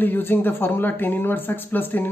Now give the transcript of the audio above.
Using the formula tan inverse x plus tan.